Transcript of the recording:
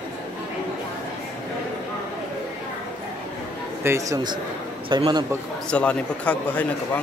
Tei chwng saimano chwlani bwkhak bo haino kwbang.